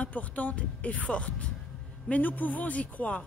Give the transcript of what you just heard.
Importante et forte. Mais nous pouvons y croire.